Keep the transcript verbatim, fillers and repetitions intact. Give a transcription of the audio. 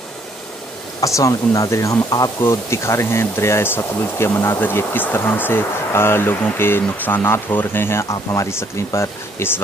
अस्सलाम वालेकुम नाज़रीन, हम आपको दिखा रहे हैं दरियाए सतलुज के मनाज़िर, ये किस तरह से आ, लोगों के नुकसानात हो रहे हैं। आप हमारी स्क्रीन पर इस।